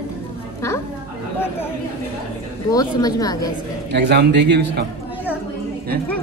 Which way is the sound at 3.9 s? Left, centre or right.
Right.